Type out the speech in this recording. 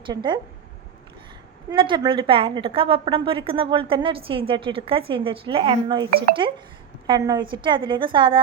എന്നിട്ട് നമ്മളൊരു പാൻ എടുക്കുക. പപ്പടം പൊരിക്കുന്ന പോലെ തന്നെ ഒരു ചീഞ്ചട്ടി എടുക്കുക. ചീഞ്ചട്ടിയിൽ എണ്ണ ഒഴിച്ചിട്ട് അതിലേക്ക് സാധാ